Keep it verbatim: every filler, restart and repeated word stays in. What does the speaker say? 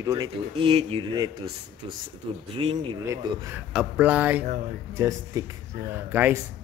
You don't need to eat, you don't need to to to drink, you don't need to apply. Yeah. Just take. Yeah. Guys.